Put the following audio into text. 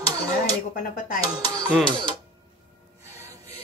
Kaya hindi ko pa napatay.